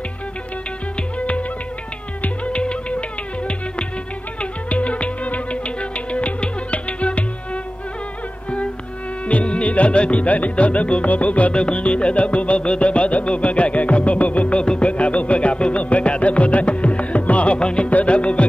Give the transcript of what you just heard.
Ni da da di da di da da bu ba bu ba da bu ni da da bu ba bu da ba da bu ba ga ga ga ba bu bu ba bu ba ga bu ba ga bu ba ga da bu da ma pa ni da da bu ba.